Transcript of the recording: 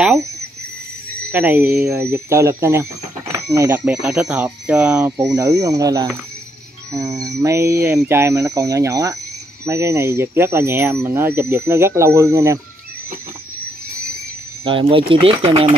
Cái này giật trợ lực anh em. Cái này đặc biệt là thích hợp cho phụ nữ không thôi là mấy em trai mà nó còn nhỏ nhỏ. Mấy cái này giật rất là nhẹ mà nó chụp giật nó rất lâu hơn anh em. Rồi em quay chi tiết cho anh em.